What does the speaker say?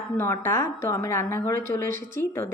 9টা, তো আমি রান্নাঘরে চলে এসেছি। তো।